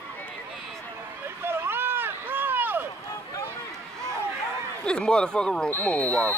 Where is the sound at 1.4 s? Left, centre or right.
Right.